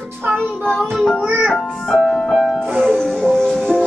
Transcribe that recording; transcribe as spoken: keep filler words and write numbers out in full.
Tongue bone works.